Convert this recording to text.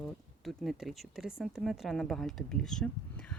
Тут не 3-4 см, а набагато більше.